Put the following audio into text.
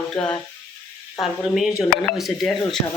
Powder, তারপরে মেয়ের জন্য আনা হয়েছে ডেটল সাবান।